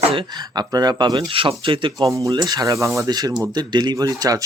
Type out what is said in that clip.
আপনারা পাবেন সবচাইতে কম মূল্যে সারা বাংলাদেশের মধ্যে ডেলিভারি চার্জ।